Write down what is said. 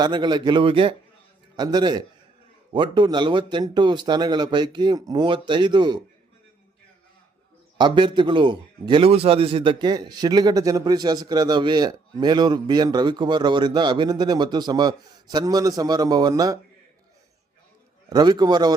ಸ್ಥಾನಗಳ ಗೆಲುವಿಗೆ, ಅಂದರೆ ಒಟ್ಟು 48 ಸ್ಥಾನಗಳ ಪೈಕಿ 35 ಅಭ್ಯರ್ಥಿಗಳು ಗೆಲುವು ಸಾಧಿಸಿದ್ದಕ್ಕೆ ಶಿಡ್ಲಘಟ್ಟ ಜನಪ್ರಿಯ ಶಾಸಕರಾದ ಮೇಲೂರು BN Ravikumar ಅವರಿಂದ ಅಭಿನಂದನೆ ಮತ್ತು ಸನ್ಮಾನ ಸಮಾರಂಭವನ್ನು ರವಿಕುಮಾರ್ ಅವರ.